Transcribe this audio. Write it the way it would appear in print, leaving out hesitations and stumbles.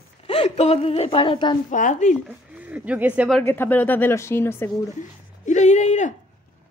¿Cómo se separa tan fácil? Yo qué sé, porque esta pelota es de los chinos, seguro. Mira, mira, mira.